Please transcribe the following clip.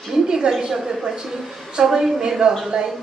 बिन्ती गरिसकेपछि सबै मृगहरूलाई।